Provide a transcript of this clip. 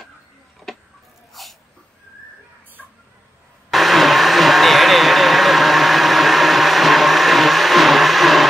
હેડે હેડે હેડે.